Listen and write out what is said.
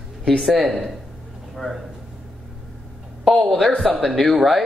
He sinned. Right. Oh, well, there's something new, right?